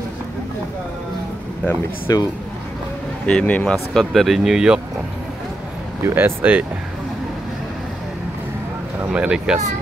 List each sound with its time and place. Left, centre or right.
2.1 s speech: left
3.3 s speech: centre
4.0 s speech: centre
6.0 s speech: right
9.1 s speech: centre